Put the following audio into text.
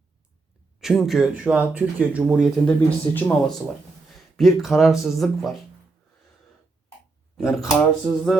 Çünkü şu an Türkiye Cumhuriyeti'nde bir seçim havası var. Bir kararsızlık var. Yani kararsızlığı.